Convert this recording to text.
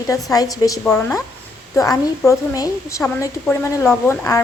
এটা সাইজ বেশি বড় না। তো আমি প্রথমেই সামান্য একটু পরিমাণে লবণ আর